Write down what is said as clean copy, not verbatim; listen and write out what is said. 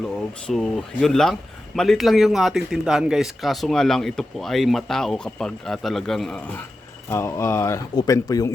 Loob. So, yun lang. Maliit lang yung ating tindahan, guys. Kaso nga lang ito po ay matao kapag talagang open po yung